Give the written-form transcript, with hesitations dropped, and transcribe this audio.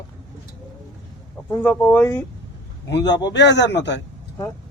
પૂંજા પવાઈ. હું આપો 2000 નો થાય. હા.